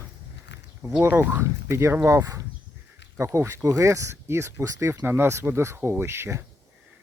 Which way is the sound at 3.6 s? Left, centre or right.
Right.